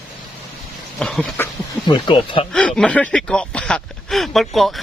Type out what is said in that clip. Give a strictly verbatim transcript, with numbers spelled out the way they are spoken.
เหมือนกบพัก มันไม่ได้เกาะปาก มันเกาะ